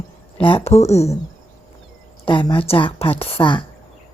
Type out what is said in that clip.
และผู้อื่น แต่มาจากผัสสะ